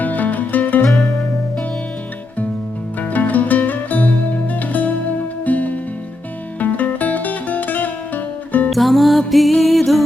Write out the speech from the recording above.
Сама піду.